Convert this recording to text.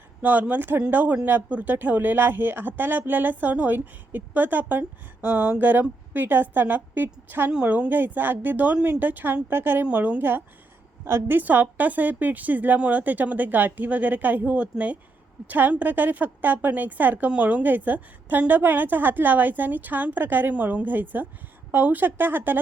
Normal थंड होण्यापुरतं ठेवलेलं आहे. हाताला आपल्याला सण होईल इतपत आपण गरम पीठ असताना पीठ छान मळून घ्यायचं. अगदी 2 मिनटं छान प्रकारे मळून घ्या. अगदी सॉफ्ट असं हे पीठ शिजल्यामुळं त्याच्यामध्ये गाठी वगैरे काही होत नाही. छान प्रकारे फक्त आपण एकसारखं मळून घ्यायचं. थंड पाण्याचा हात लावायचा आणि छान प्रकारे मळून घ्यायचं. पाहू शकता हाताला.